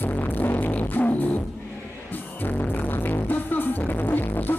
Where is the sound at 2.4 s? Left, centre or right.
Left.